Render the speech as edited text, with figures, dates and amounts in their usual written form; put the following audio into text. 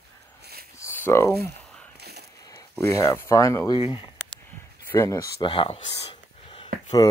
So we have finally finished the house. For